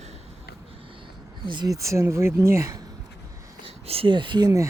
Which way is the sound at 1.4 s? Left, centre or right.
Right.